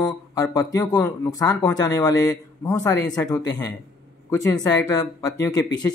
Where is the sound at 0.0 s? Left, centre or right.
Centre.